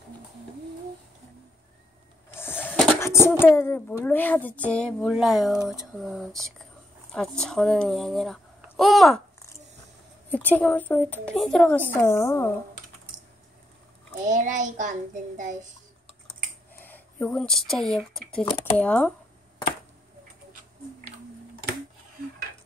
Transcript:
받침대를 뭘로 해야 될지 몰라요. 저는 지금. 아, 저는이 아니라. 엄마! 액체괴물 속에 토핑이 들어갔어요. 에라, 이거 안 된다. 이씨. 요건 진짜 이해 부탁드릴게요.